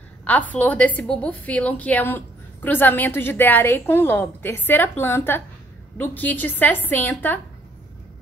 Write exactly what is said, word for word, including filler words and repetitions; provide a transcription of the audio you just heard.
A flor desse Bulbophyllum, que é um cruzamento de Dearei com Lobe. Terceira planta do kit sessenta.